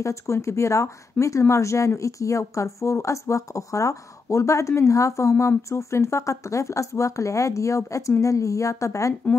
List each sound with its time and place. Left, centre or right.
0.0 s speech: left
1.1 s speech: left
1.5 s speech: left